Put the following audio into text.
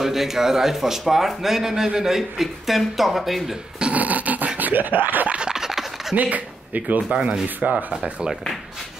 Je denkt, hij rijdt vast paard. Nee, nee, nee, nee, nee. Ik tem tamme eenden. Nick, ik wil het bijna niet vragen eigenlijk.